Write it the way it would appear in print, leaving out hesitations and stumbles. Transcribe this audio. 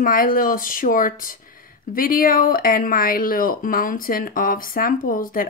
My little short video and my little mountain of samples that